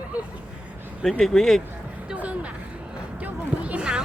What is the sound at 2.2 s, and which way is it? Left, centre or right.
Music, right.